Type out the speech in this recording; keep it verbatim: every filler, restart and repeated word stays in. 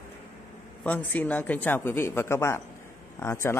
Vâng, xin kính chào quý vị và các bạn. À, trở lại.